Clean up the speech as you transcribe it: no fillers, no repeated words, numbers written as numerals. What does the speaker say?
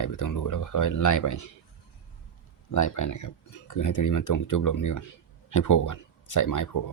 ไปตรงรูแล้วก็ค่อยไล่ไป ไล่ไปนะครับ คือให้ตรงนี้มันตรงจุบลมนี่ก่อน ให้โผล่ก่อนใส่ไม้โผล่